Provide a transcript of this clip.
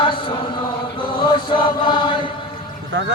শোনো গো সবাই।